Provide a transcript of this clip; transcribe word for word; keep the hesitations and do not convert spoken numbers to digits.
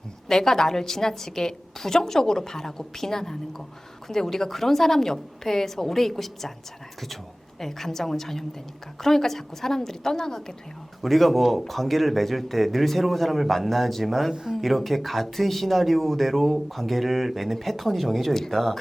내가 나를 지나치게 부정적으로 바라고 비난하는 거. 근데 우리가 그런 사람 옆에서 오래 있고 싶지 않잖아요. 그렇죠. 네, 감정은 전염되니까. 그러니까 자꾸 사람들이 떠나가게 돼요. 우리가 뭐 관계를 맺을 때 늘 새로운 사람을 만나지만 음. 이렇게 같은 시나리오대로 관계를 맺는 패턴이 정해져 있다.